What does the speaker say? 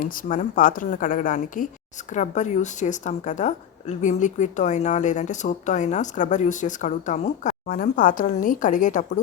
మనం పాత్రలను కడగడానికి స్క్రబ్బర్ యూస్ చేస్తాం కదా, విమ్ లిక్విడ్తో అయినా లేదంటే సోప్తో అయినా స్క్రబ్బర్ యూస్ చేసి కడుగుతాము. మనం పాత్రల్ని కడిగేటప్పుడు.